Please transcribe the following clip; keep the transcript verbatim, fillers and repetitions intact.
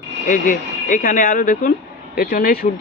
এই যে এখানে আরো দেখুন পেছনে সূর্য।